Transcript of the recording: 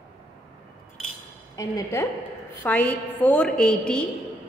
എന്നിട്ട് 480.